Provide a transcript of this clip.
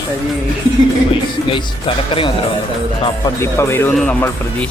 Guys, തലക്കറി മാത്രമേ വന്നുള്ളൂ. അപ്പം ദിപ്പ വരുമെന്ന് നമ്മൾ.